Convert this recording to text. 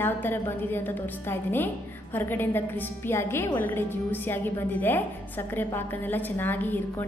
ಯಾವ ಥರ ಬಂದಿದೆ ಅಂತ ತೋರಿಸ್ತಾ ಇದ್ದೀನಿ. ಹೊರಗಡೆಯಿಂದ ಕ್ರಿಸ್ಪಿಯಾಗಿ ಒಳಗಡೆ ಜ್ಯೂಸಿಯಾಗಿ ಬಂದಿದೆ. ಸಕ್ಕರೆ ಪಾಕನೆಲ್ಲ ಚೆನ್ನಾಗಿ ಹೀರ್ಕೊಂಡು.